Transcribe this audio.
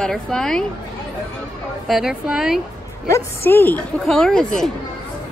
Butterfly? Butterfly? Let's see. What color is it?